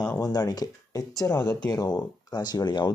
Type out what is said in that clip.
ಹೊಂದಾಣಿಕೆ. ಎಚ್ಚರ ಅಗತ್ಯ ಇರೋ ರಾಶಿಗಳು ಯಾವುದು?